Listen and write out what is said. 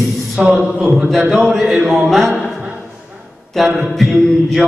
سال عهده‌دار امامت در.